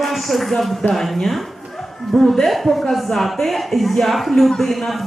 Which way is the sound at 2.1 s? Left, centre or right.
Centre.